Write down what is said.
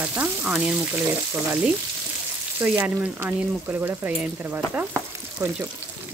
తర్వాత ఆనియన్ ముక్కలు వేసుకోవాలి. సో ఈ ఆనియన్ ముక్కలు కూడా ఫ్రై అయిన తర్వాత కొంచెం